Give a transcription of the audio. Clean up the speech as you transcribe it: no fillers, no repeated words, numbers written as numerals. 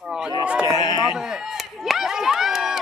Yes, Jen. Yes, Jen!